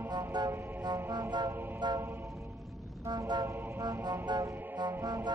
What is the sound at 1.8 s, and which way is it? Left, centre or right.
Speech, right.